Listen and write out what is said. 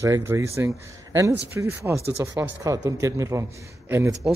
Drag racing, and it's pretty fast. It's a fast car, don't get me wrong. And it's also